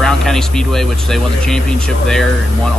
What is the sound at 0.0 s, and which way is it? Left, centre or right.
Speech, centre.